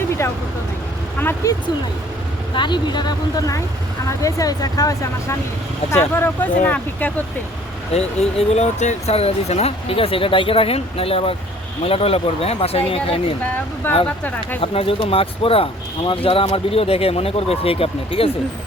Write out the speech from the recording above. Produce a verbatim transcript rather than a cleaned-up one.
বিটাও পর্যন্ত নাই, আমার কিচ্ছু নাই, বাড়ি বিটাটা পর্যন্ত নাই। আমার বেচা বেচা খাওয়াইছে আমার স্বামী, আচ্ছা, তো- তারপরেও কইছে না ভিক্ষা করতে। এই- এই- এগুলো হচ্ছে স্যার দিছে না, ঠিক আছে, এটা ডাইকে রাখেন, নাহলে আবার ময়লা টয়লা পড়বে। হ্যাঁ, বাসায় নিয়ে খেয়ে নিন। বা- বা- আর বাচ্চারা খাইবে। আপনার যেহেতু মাস্ক পরা, আমার যারা আমার ভিডিও দেখে মনে করবে ফেক আপনি, ঠিক আছে?